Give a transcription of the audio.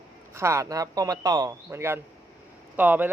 ขาดนะครับ ก็มาต่อเหมือนกัน ต่อไป